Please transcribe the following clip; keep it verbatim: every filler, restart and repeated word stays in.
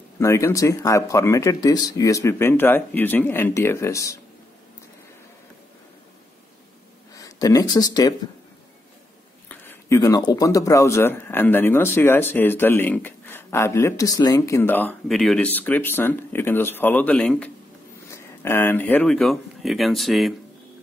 Now you can see I have formatted this U S B pen drive using N T F S. The next step, you're gonna open the browser and then you're gonna see guys, here's the link. I've left this link in the video description. You can just follow the link, and here we go. You can see